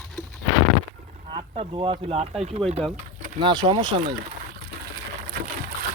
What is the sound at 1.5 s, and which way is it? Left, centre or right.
Speech, right.